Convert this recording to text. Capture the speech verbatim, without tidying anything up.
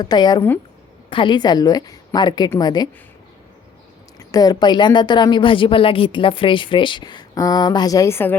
तयार होऊन खाली चाललो आहे मार्केटमध्ये. तर पहिल्यांदा तर आम्ही भाजीपाला घेतला फ्रेश फ्रेश, भाज्याही सगळ्या.